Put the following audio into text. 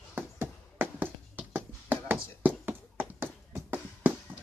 Yeah, that's it.